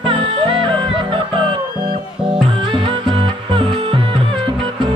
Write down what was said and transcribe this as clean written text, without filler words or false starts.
(no speech)